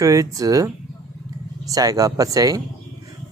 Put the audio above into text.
子。下一个ပုသိမ်。